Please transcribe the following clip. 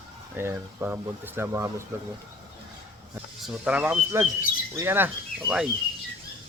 Ayan, parang buntis na mga kabis vlog, no? So tara mga kabis vlog, uwi na. Bye bye.